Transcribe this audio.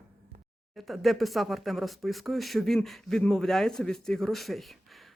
Де писав Артем розпискою, що він відмовляється від цих грошей.